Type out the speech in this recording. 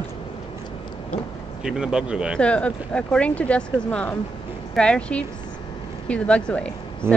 Keeping the bugs away. So according to Jessica's mom, dryer sheets keep the bugs away.